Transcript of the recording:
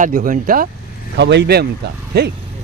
आध घंटा खबैबे उनका, ठीक।